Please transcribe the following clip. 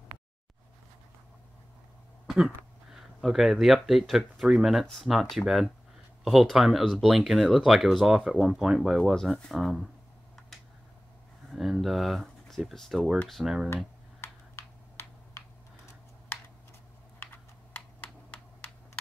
Okay, the update took 3 minutes. Not too bad. The whole time it was blinking. It looked like it was off at one point, but it wasn't. And let's see if it still works and everything.